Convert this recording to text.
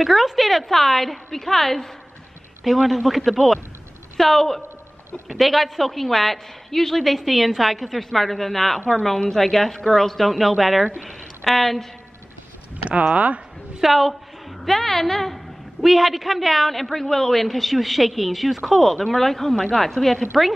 The girls stayed outside because they wanted to look at the boy. So they got soaking wet. Usually they stay inside because they're smarter than that. Hormones, I guess. Girls don't know better. And so then we had to come down and bring Willow in because she was shaking. She was cold. And we're like, oh my God. So we had to bring